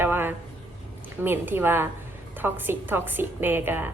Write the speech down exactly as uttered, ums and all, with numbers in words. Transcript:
แต่ว่า เม่นที่ว่า toxic toxic แน่ก็